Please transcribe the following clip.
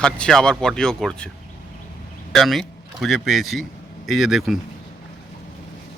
খাচ্ছে, আবার পটিও করছে। আমি খুঁজে পেয়েছি, এই যে দেখুন।